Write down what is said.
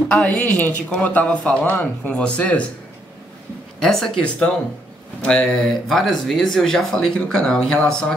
Aí, gente, como eu tava falando com vocês, essa questão, várias vezes eu já falei aqui no canal em relação à